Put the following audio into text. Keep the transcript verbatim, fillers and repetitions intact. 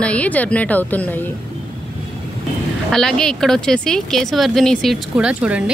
Germinate అవుతున్నాయి. అలాగే ఇక్కడ వచ్చేసి కేశవర్ధిని సీడ్స్ కూడా చూడండి.